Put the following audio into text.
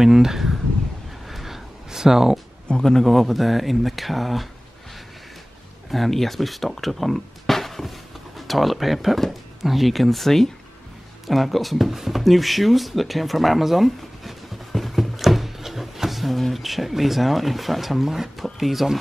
Wind. So we're going to go over there in the car. And yes, we've stocked up on toilet paper, as you can see. And I've got some new shoes that came from Amazon. So check these out. In fact, I might put these on.